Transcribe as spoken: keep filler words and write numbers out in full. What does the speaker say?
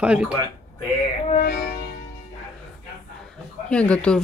Алфавит. Буква Т. Я готовлю.